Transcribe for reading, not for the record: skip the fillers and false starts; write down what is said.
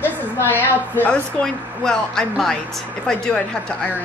This is my outfit. I was going, well, I might. If I do, I'd have to iron.